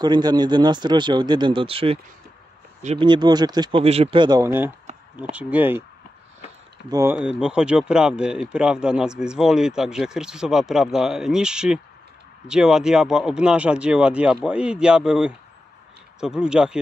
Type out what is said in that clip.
Koryntian 11 rozdział od 1 do 3. Żeby nie było, że ktoś powie, że pedał, nie? Znaczy gej. Bo chodzi o prawdę i prawda nas wyzwoli, także Chrystusowa prawda niszczy dzieła diabła, obnaża dzieła diabła i diabeł to w ludziach.